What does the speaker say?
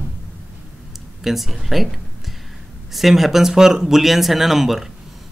You can see, right? Same happens for booleans and a number.